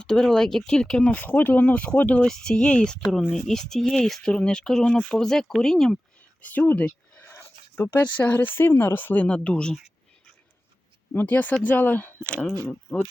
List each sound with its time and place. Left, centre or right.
0.0 s speech: centre
6.4 s a sound: left
7.9 s speech: left
9.2 s speech: centre
11.1 s speech: left